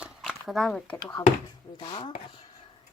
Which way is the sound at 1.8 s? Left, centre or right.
Left.